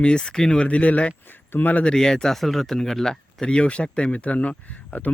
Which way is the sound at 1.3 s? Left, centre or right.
Left.